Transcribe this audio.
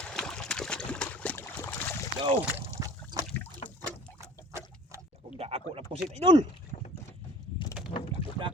Go. Dako dako na pusit, idol. Dako.